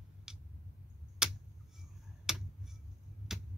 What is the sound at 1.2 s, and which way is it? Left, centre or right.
Tick-tock, centre.